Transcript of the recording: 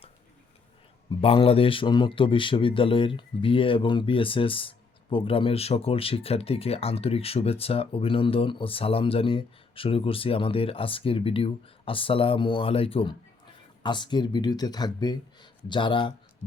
বাংলাদেশ উন্মুক্ত বিশ্ববিদ্যালয়ের বিএ এবং বিএসএস প্রোগ্রামের সকল শিক্ষার্থীকে আন্তরিক শুভেচ্ছা, অভিনন্দন ও সালাম জানিয়ে শুরু করছি আমাদের আজকের ভিডিও। আসসালামু আলাইকুম। আজকের ভিডিওতে থাকবে যারা